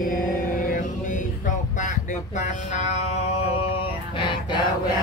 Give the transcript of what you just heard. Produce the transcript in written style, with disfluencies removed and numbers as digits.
មិ សុបដិបន្នោ ភគវ